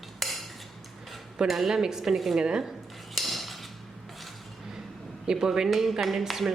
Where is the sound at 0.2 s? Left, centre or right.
Centre.